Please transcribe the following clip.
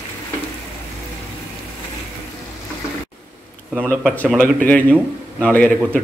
അപ്പോൾ നമ്മൾ പച്ചമുളക് ഇട്ട് കഴിഞ്ഞു, നാളികേരക്കൊത്ത്.